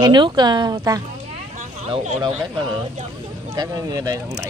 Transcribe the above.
Cái nước ta. Đâu cắt nó được. Cắt nó như đây không đẩy.